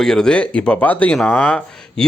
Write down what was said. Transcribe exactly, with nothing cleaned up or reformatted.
போகிறது. இப்போ பார்த்தீங்கன்னா.